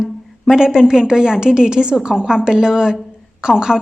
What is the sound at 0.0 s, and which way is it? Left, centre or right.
A woman's voice, centre.